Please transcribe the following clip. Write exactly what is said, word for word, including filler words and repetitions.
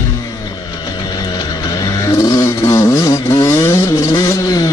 (no speech)